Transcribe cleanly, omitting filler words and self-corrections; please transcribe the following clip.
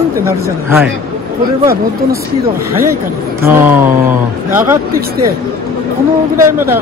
ンってなるじゃないですか。はい。これはロッドのスピードが速いからなんですね。で、上がってきて、このぐらいまで。